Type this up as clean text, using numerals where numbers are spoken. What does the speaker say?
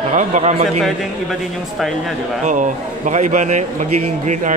Baka maging Kasi pwedeng iba din yung style niya, di ba? Oo. Baka iba na magiging Green.